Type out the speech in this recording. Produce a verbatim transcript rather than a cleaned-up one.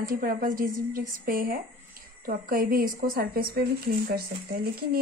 Multipurpose disinfectant spray है, तो आप कहीं भी इसको सरफेस पे भी क्लीन कर सकते हैं, लेकिन।